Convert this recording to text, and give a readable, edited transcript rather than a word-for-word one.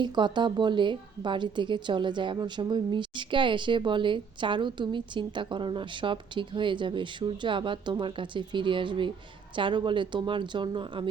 এই কথা বলে বাড়ি থেকে চলে যায়। এমন সময় মিশকা এসে বলে, চারু তুমি চিন্তা করো না, সব ঠিক হয়ে যাবে, সূর্য আবার তোমার কাছে ফিরে আসবে। চারু বলে, তোমার জন্য আমি।